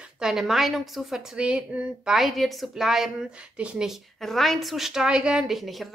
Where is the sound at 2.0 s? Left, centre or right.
Centre.